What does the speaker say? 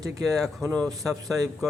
টিকে এখনও সাবস্ক্রাইব।